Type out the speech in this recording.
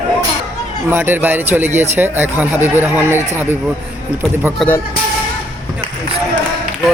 মাঠের বাইরে চলে গিয়েছে। এখন হাবিবুর রহমান মেরেছেন, হাবিবুর প্রতিপক্ষ দল।